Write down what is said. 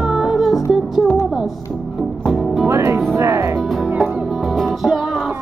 Just the two of us. What did he say? Just.